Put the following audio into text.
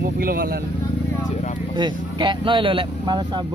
Kilo malan. Kekno lho lek males.